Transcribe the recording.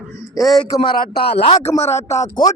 एक मराठा लाख मराठा कोट.